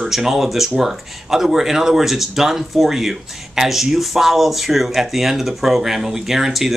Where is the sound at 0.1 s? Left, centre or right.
Centre.